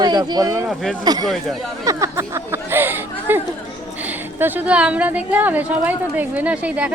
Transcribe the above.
তো শুধু আমরা দেখলে হবে, সবাই তো দেখবে না, সেই দেখা।